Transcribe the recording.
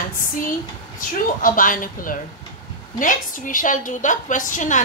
And see through a binocular. Next, we shall do the question and